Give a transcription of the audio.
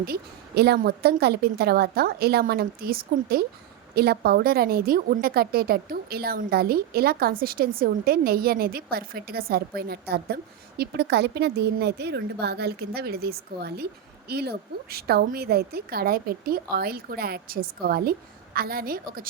ఇలా మొత్తం కలిపిన తర్వాత ఇలా మనం తీసుకుంటే ఇలా పౌడర్ అనేది ఉండకట్టేటట్టు ఇలా ఉండాలి. ఇలా కన్సిస్టెన్సీ ఉంటే నెయ్యి అనేది పర్ఫెక్ట్గా సరిపోయినట్టు అర్థం. ఇప్పుడు కలిపిన దీన్ని అయితే రెండు భాగాల కింద విడదీసుకోవాలి. ఈలోపు స్టవ్ మీద అయితే కడాయి పెట్టి ఆయిల్ కూడా యాడ్ చేసుకోవాలి. అలానే ఒక